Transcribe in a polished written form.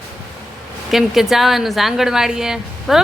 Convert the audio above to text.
કેમ કે જવાનું છે આંગણવાડીએ, બરોબર.